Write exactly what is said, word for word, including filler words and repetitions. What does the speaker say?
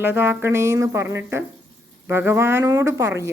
നല്ലതാക്കണേന്ന് പറഞ്ഞിട്ട് ഭഗവാനോട് പറയുക.